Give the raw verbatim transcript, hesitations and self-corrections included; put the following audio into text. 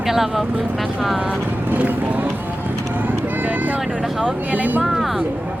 กะลามาพึกษ์นะคะ เดี๋ยวมาเดินเที่ยวกันดูนะคะว่ามีอะไรบ้าง